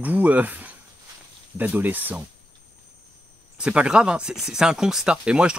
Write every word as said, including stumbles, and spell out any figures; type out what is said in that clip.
Goûts euh, d'adolescent. C'est pas grave, hein, c'est un constat. Et moi, je